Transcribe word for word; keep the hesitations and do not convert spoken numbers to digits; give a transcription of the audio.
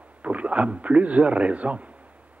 Pour plusieurs raisons.